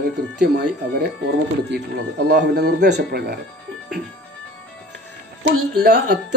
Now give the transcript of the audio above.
കൃത്യമായി അവരെ ഓർമ്മപ്പെടുത്തിയിട്ടുള്ളത് അള്ളാഹുവിന്റെ നിർദ്ദേശപ്രകാരം. ഖുൽ ലാ.